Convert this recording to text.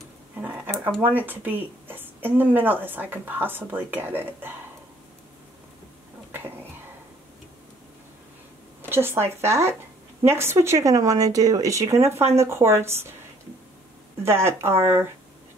And I want it to be as in the middle as I can possibly get it. Okay. Just like that. Next, what you're going to want to do is you're going to find the cords that are